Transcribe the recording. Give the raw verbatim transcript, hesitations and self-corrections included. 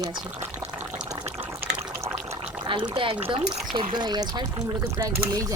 গেছে, আলুটা একদম সেদ্ধ হয়ে গেছে, আর কুমড়ো তো প্রায় গলেই।